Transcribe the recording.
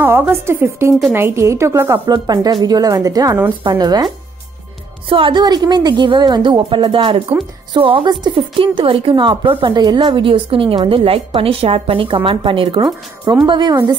August 15th night 8 o'clock upload பண்ணுற வீடியோவில் வந்துட்டு அனௌன்ஸ் பண்ணுவேன். ஸோ அது வரைக்குமே இந்த கிவ்அவே வந்து ஓப்பனில் தான் இருக்கும். So August 15th வரைக்கும் நான் அப்லோட் பண்ணுற எல்லா வீடியோஸ்க்கும் நீங்கள் வந்து லைக் பண்ணி, ஷேர் பண்ணி, கமெண்ட் பண்ணியிருக்கணும். ரொம்பவே வந்து.